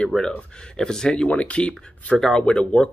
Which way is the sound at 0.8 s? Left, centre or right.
Centre.